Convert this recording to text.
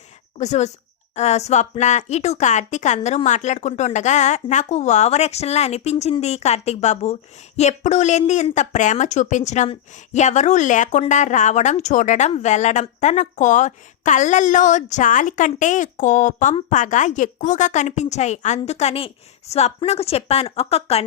స్వప్న ఇటు కార్తీక్ అందరూ మాట్లాడుకుంటూ ఉండగా నాకు ఓవర్ యాక్షన్లా అనిపించింది కార్తీక్ బాబు. ఎప్పుడూ లేనిది ఇంత ప్రేమ చూపించడం, ఎవరూ లేకుండా రావడం, చూడడం, వెళ్ళడం, తన కళ్ళల్లో జాలి కంటే కోపం, పగ ఎక్కువగా కనిపించాయి. అందుకనే స్వప్నకు చెప్పాను, ఒక